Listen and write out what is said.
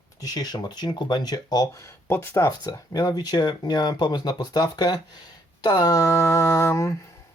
W dzisiejszym odcinku będzie o podstawce. Mianowicie miałem pomysł na podstawkę. Tam!